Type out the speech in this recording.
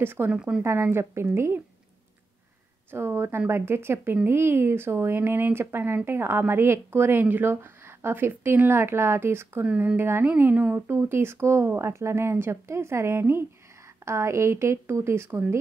కొనుక్కుంటానని చెప్పింది. సో తన బడ్జెట్ చెప్పింది. సో నేనేం చెప్పానంటే మరీ ఎక్కువ రేంజ్లో 15లో అట్లా తీసుకునింది, కానీ నేను 2 తీసుకో అట్లనే అని చెప్తే సరే అని 882 తీసుకుంది.